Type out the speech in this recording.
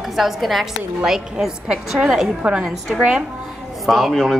Because I was going to actually like his picture that he put on Instagram. Follow me on